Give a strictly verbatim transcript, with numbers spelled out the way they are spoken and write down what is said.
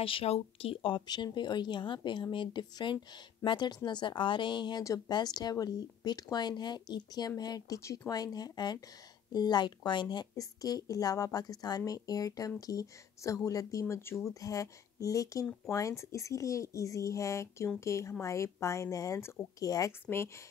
Cash out की option पे और यहाँ पे हमें डिफरेंट मेथड्स नज़र आ रहे हैं। जो बेस्ट है वो बिटकॉइन है, इथियम है, डिजी कॉइन है and light coin है। इसके अलावा पाकिस्तान में एयरटम की सहूलत भी मौजूद है, लेकिन कॉइन्स इसीलिए इजी है क्योंकि हमारे बाइनेंस ओ के एक्स में।